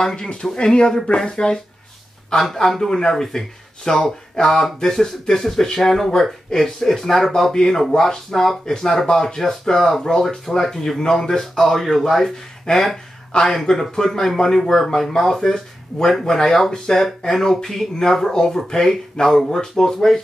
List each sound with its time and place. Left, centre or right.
0.0 s speech: centre
2.4 s speech: centre